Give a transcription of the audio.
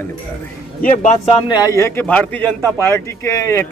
ये बात सामने आई है कि भारतीय जनता पार्टी के एक